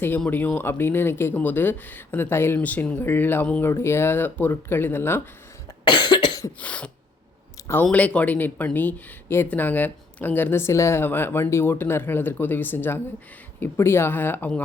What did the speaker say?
செய்ய முடியும் அப்படின்னு கேட்கும்போது, அந்த தையல் மிஷின்கள், அவங்களுடைய பொருட்கள் இதெல்லாம் அவங்களே கோஆர்டினேட் பண்ணி ஏற்றுனாங்க. அங்கேருந்து சில வண்டி ஓட்டுநர்கள் அதற்கு உதவி செஞ்சாங்க. இப்படியாக அவங்க.